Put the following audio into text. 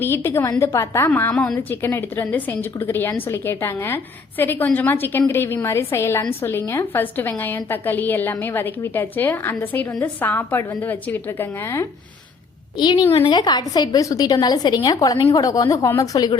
வீட்டுக்கு வந்து பார்த்தா மாமா வந்து சிக்கன் எடுத்துகிட்டு வந்து செஞ்சு கொடுக்குறியான்னு சொல்லி கேட்டாங்க. சரி கொஞ்சமாக சிக்கன் கிரேவி மாதிரி செய்யலான்னு சொல்லிங்க. ஃபர்ஸ்ட் வெங்காயம் தக்காளி எல்லாமே வதக்கி விட்டாச்சு. அந்த சைடு வந்து சாப்பாடு வந்து வச்சு விட்டுருக்கேங்க. ஈவினிங் வந்துங்க காட்டு சைடு போய் சுற்றிட்டு வந்தாலும் சரிங்க, குழந்தைங்க கூட உட்காந்து ஹோம்ஒர்க் சொல்லி.